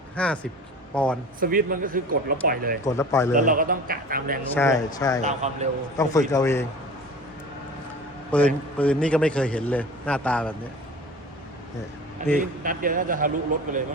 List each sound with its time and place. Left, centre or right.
0.2 s a man's voice: centre
1.4 s speech: right
2.8 s a man's voice: centre
3.3 s speech: right
4.5 s a man's voice: centre
5.2 s speech: right
6.0 s a man's voice: centre
8.3 s a man's voice: centre
12.4 s speech: right